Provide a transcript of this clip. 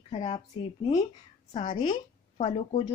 खराब सेब ने सारे फलों को जो